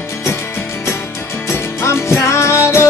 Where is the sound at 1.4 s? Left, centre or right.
Left.